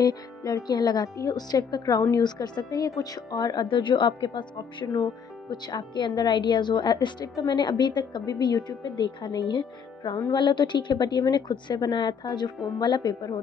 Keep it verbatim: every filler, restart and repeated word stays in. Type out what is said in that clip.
लड़कियां लगाती है उस टाइप का क्राउन यूज़ कर सकते हैं, या कुछ और अदर जो आपके पास ऑप्शन हो, कुछ आपके अंदर आइडियाज़ हो। इस टाइप का मैंने अभी तक कभी भी यूट्यूब पे देखा नहीं है। क्राउन वाला तो ठीक है, बट ये मैंने खुद से बनाया था। जो फोम वाला पेपर होता।